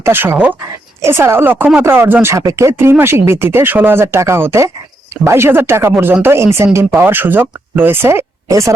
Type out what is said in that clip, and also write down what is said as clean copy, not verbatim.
সহ। এছাড়াও লক্ষ্যমাত্রা অর্জন সাপেক্ষে ত্রিমাসিক ভিত্তিতে 16,000 টাকা হতে 22,000 টাকা পর্যন্ত ইনসেন্টিভ পাওয়ার সুযোগ রয়েছে। এছাড়া।